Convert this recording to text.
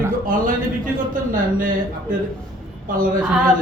অনলাইনে বিক্রি করতেন না এমনি আপনার পার্লারে এসে নিয়ে?